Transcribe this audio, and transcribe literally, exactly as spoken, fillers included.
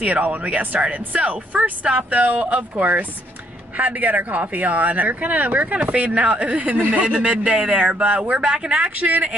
See it all when we get started. So first stop though, of course, had to get our coffee on. We were kind of we were kind of fading out in the, in the midday there, but we're back in action.